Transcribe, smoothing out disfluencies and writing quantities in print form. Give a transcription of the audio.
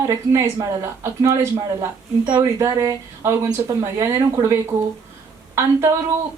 Recognise ಮಾಡಲ್ಲ, acknowledge ಮಾಡಲ್ಲ. ಇಂಥವ್ರು ಇದ್ದಾರೆ, ಅವ್ರಿಗೊಂದು ಸ್ವಲ್ಪ ಮರ್ಯಾದೆನೂ ಕೊಡಬೇಕು ಅಂಥವ್ರು.